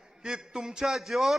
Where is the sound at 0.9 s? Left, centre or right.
Centre.